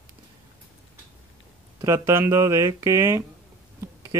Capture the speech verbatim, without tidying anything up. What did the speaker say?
Tratando de que, que